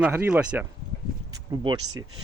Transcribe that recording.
Нагрілася в бочці.